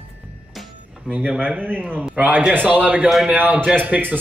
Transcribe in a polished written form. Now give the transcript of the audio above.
All right, I guess I'll have a go now. Jess picks the